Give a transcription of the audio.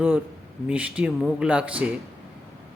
মিষ্টি মুখ লাগছে।